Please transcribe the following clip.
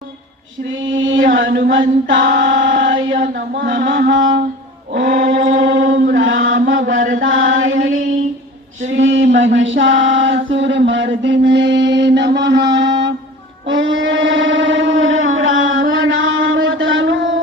श्री हनुमंताय नमः. ॐ रामवरदायिनी श्री महिषासुरमर्दिन्ये नमः. ॐ राम नाम तनु.